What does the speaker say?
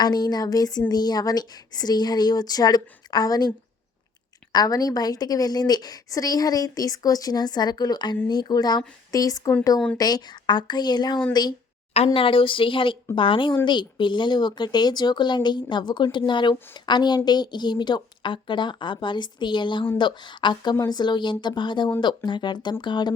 అని నవ్వేసింది అవని. శ్రీహరి వచ్చాడు. అవని బయటికి వెళ్ళింది. శ్రీహరి తీసుకొచ్చిన సరుకులు అన్నీ కూడా తీసుకుంటూ ఉంటే అక్క ఎలా ఉంది అన్నాడు శ్రీహరి. బాగానే ఉంది, పిల్లలు ఒక్కటే జోకులండి, నవ్వుకుంటున్నారు అని అంటే ఏమిటో అక్కడ ఆ పరిస్థితి ఎలా ఉందో, అక్క మనసులో ఎంత బాధ ఉందో నాకు అర్థం కావడం.